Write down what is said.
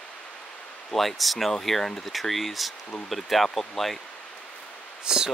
Light snow here under the trees, a little bit of dappled light. So.